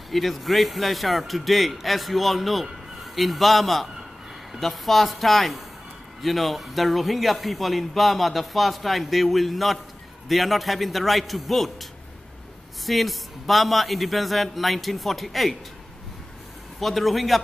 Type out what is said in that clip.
It is great pleasure today, as you all know, in Burma, the first time, you know, the Rohingya people in Burma, the first time they are not having the right to vote since Burma independence 1948. For the Rohingya